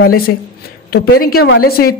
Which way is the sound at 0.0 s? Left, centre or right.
Left.